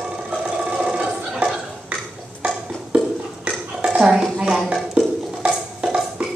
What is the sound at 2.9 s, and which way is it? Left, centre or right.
Dishes, right.